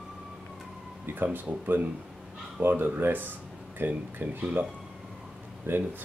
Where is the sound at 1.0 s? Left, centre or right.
Right.